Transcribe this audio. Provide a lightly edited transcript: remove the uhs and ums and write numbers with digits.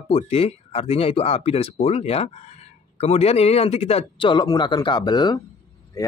Putih, artinya itu api dari spool ya. Kemudian ini nanti kita colok menggunakan kabel ya.